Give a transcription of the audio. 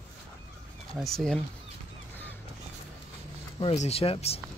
I see him. Where is he, Sheps?